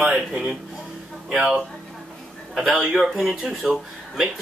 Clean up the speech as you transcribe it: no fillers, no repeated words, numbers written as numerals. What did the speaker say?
My opinion. You know, I value your opinion too, so make the